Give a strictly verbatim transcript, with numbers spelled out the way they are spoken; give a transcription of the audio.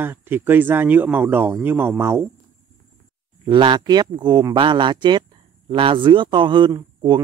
Thì cây ra nhựa màu đỏ như màu máu. Lá kép gồm ba lá chét, lá giữa to hơn, cuống.